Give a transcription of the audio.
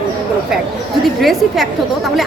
কোনো ফ্যাক্ট। যদি ড্রেসই ফ্যাক্ট হতো তাহলে।